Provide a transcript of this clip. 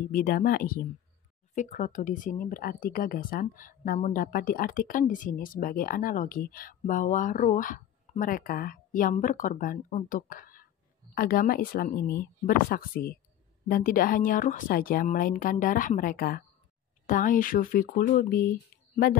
Bidamaihim. Fikratu di sini berarti gagasan, namun dapat diartikan di sini sebagai analogi bahwa ruh mereka yang berkorban untuk agama Islam ini bersaksi, dan tidak hanya ruh saja melainkan darah mereka. Ta'ishu fi qulubi.